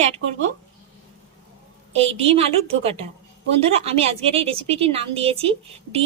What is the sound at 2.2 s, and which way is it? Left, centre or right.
Speech, centre.